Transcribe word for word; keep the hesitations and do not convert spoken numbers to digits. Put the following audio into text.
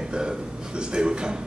That this day would come.